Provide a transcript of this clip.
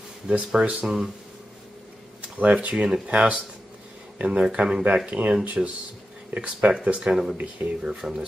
This person left you in the past and they're coming back in. Just expect this kind of a behavior from this.